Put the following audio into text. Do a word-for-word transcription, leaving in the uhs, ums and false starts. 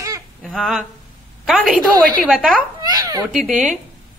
हाँ कहाँ गई तो ओटी बताओ, ओटी दे।